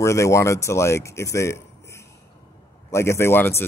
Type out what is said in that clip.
Where they wanted to, like, if they wanted to